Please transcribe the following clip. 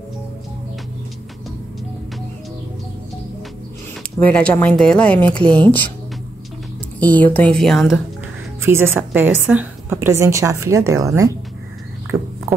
Na verdade, a mãe dela é minha cliente e eu tô enviando, fiz essa peça pra presentear a filha dela, né? Porque eu